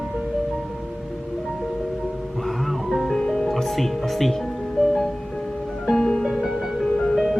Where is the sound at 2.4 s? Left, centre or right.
Centre.